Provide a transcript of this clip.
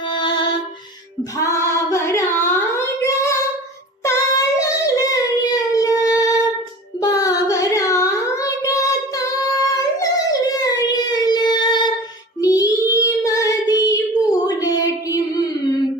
భావరాగ తాళలయల, భావరాగ తాళలయల, నీమది పులకింప.